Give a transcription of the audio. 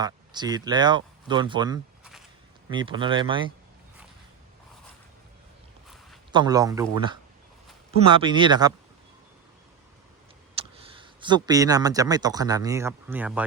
ฉีดแล้วโดนฝน มีผลอะไรไหม ต้องลองดูนะ เพิ่งมาปีนี้แหละครับ ทุกปีนะมันจะไม่ตกขนาดนี้ครับเนี่ยใบ